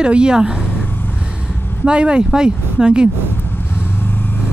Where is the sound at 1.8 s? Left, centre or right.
Centre.